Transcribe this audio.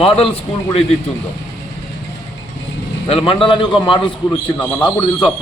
Model school కూడా ఏదైతే ఉందో, మండలానికి ఒక మోడల్ స్కూల్ వచ్చిందమ్మా, నాకు కూడా తెలుసు.